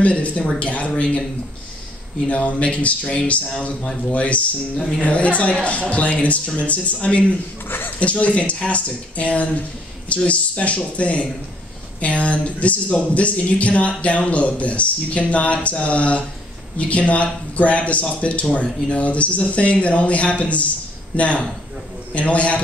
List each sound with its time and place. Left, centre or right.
0.0 s speech: left
2.2 s speech: left
4.1 s speech: left
7.6 s a sound: left
8.0 s speech: left